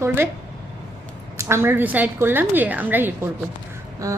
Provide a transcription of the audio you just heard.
করবে। আমরা ডিসাইড করলাম যে আমরা ইয়ে করবো।